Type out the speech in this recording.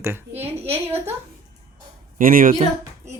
ಏನ್ ಇವತ್ತು? ಏನು ಇವತ್ತು?